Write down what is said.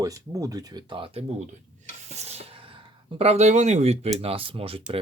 Ось, будуть вітати, будуть. Ну, правда, і вони у відповідь нас можуть.